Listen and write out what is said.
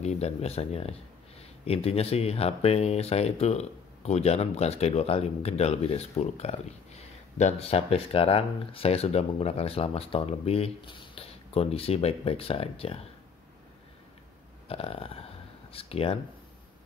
Dan biasanya intinya sih HP saya itu kehujanan bukan sekali dua kali, mungkin udah lebih dari 10 kali. Dan sampai sekarang saya sudah menggunakannya selama setahun lebih, kondisi baik-baik saja. Sekian.